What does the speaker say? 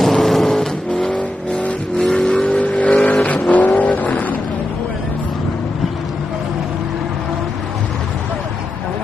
(no speech)